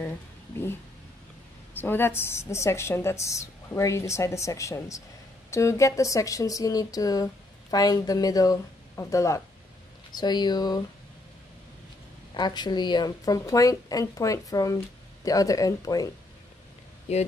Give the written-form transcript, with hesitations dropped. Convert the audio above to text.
B. So that's the section. That's where you decide the sections. To get the sections, you need to find the middle of the lot. So you actually, from point and point from the other end point, you